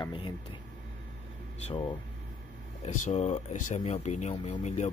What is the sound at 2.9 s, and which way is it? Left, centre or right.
Speech, left.